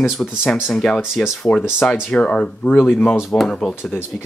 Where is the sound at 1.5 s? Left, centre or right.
Left.